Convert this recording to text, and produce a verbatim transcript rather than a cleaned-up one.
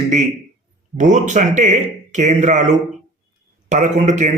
Booths అంటే కేంద్రాలు. పదకొండు కేంద్రాలు.